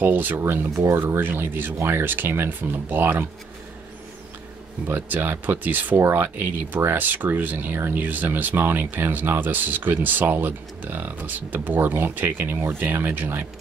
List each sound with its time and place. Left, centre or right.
0.0 s speech: right
0.7 s speech: right
1.0 s speech: right
4.8 s speech: right